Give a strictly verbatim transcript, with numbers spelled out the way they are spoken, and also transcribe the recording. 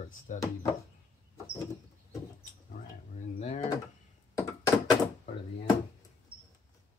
It's stubby, but all right, we're in there. Part of the end.